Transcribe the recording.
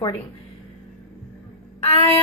Recording. I